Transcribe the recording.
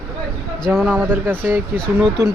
যেমন আমাদের কাছে কিছু নতুন।